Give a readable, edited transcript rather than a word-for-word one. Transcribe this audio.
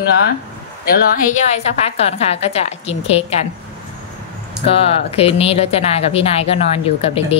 เหรอ เดี๋ยวรอให้ย่อยสักพักก่อนค่ะ ก็จะกินเค้กกัน ก็คืนนี้รจนากับพี่นายก็นอนอยู่กับเด็กๆ